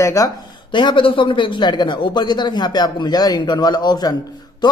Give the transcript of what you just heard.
जाएगा। तो यहाँ पे दोस्तों अपने पेज को स्लाइड करना है ऊपर की तरफ, यहाँ पे आपको मिल जाएगा रिंगटोन वाला ऑप्शन। तो।